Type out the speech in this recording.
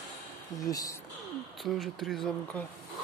Здесь тоже три замка.